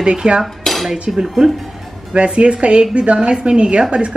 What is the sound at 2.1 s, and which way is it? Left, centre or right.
A woman's voice, right.